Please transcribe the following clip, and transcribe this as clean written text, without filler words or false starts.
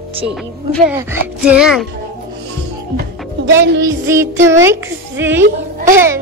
Then we see Trixie.